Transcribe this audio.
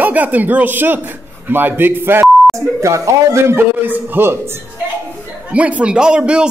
Y'all got them girls shook. My big fat got all them boys hooked. Went from dollar bills.